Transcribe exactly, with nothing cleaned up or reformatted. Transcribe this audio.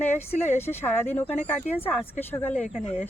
এসেছিল, এসে সারাদিন ওখানে কাটিয়েছে, আজকে সকালে এখানে এসে।